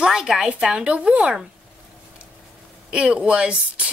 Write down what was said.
Flyguy found a worm. It was